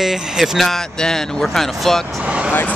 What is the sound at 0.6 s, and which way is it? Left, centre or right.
Speech, centre.